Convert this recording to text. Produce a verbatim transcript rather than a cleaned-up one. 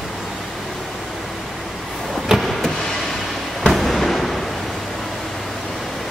(no speech)